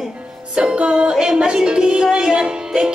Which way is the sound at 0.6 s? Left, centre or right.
Right.